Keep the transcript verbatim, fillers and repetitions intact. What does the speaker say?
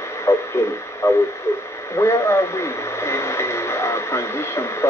of Guinea, I would say. Where are we in the uh, transition?